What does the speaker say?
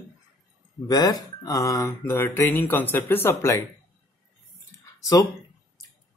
where the training concept is applied. So